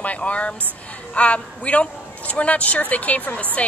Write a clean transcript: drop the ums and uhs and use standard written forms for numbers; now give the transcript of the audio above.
My arms. We're not sure if they came from the same.